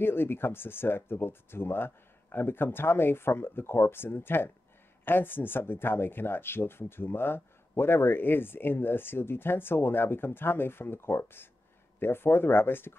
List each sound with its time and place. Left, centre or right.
0.0 s speech: left